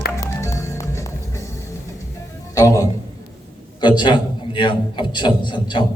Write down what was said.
다음은 거창, 함양, 합천, 산청,